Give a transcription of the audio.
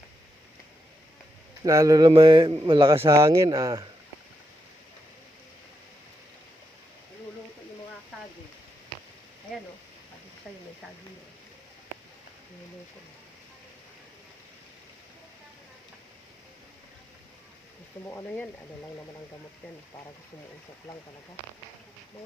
Lalo na may malakas sa hangin, ah. Niluluto yung mga saging. Ayan o. Sabi ko sa'yo, may saging o. Niluluto. Gusto mo ano yan? Ano lang naman ang gamot yan. Para gusto mo usok lang talaga.